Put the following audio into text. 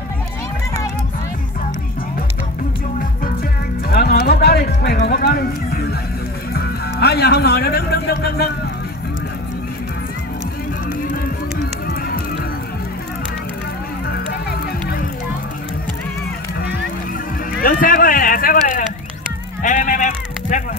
Rồi ngồi góc đó đi, mày ngồi góc đó đi. Thôi giờ không ngồi nữa, đứng. Đứng sát qua đây nè, sát qua đây nè. Em sát qua.